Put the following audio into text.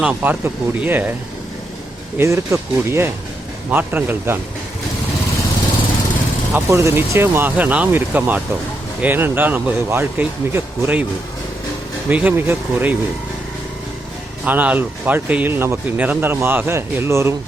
நாம் பார்க்கக்கூடிய எதிர்க்கக்கூடிய மாற்றங்கள் தான். அப்பொழுது நிச்சயமாக நாம் இருக்க மாட்டோம். ஏனென்றால் நமது வாழ்க்கை மிக குறைவு, மிக மிக குறைவு. ஆனால் வாழ்க்கையில் நமக்கு நிரந்தரமாக எல்லோரும்.